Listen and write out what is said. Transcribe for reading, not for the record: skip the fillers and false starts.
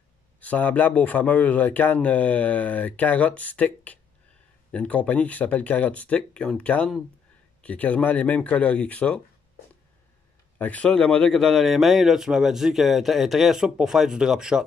Semblable aux fameuses cannes Carrot Stick. Il y a une compagnie qui s'appelle Carrot Stick, qui a une canne qui est quasiment les mêmes coloris que ça. Avec ça, le modèle que tu as dans les mains, là, tu m'avais dit qu'elle est très souple pour faire du drop shot.